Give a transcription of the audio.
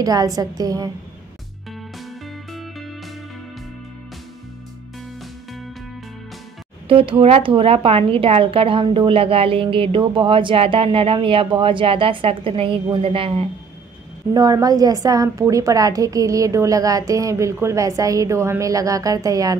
डाल सकते हैं। तो थोड़ा थोड़ा पानी डालकर हम डो लगा लेंगे। डो बहुत ज़्यादा नरम या बहुत ज़्यादा सख्त नहीं गूंदना है। नॉर्मल जैसा हम पूरी पराठे के लिए डो लगाते हैं बिल्कुल वैसा ही डो हमें लगाकर तैयार।